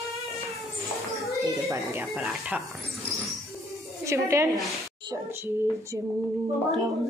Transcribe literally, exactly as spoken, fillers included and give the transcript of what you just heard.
ये बन गया पराठा। चिमटे। चिमटा।